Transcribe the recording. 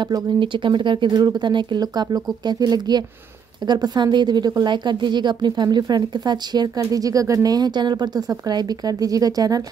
आप लोगों ने नीचे कमेंट करके ज़रूर बताना है कि लुक आप लोग को कैसी लगी है। अगर पसंद आई तो वीडियो को लाइक कर दीजिएगा, अपनी फैमिली फ्रेंड के साथ शेयर कर दीजिएगा। अगर नए हैं चैनल पर तो सब्सक्राइब भी कर दीजिएगा चैनल।